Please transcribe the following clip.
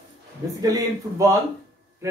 Basically in football,